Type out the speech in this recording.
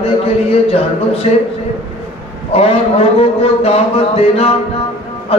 के लिए जहन्नुम से और लोगों को दावत देना।